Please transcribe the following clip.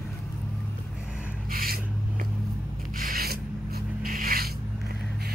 (no speech)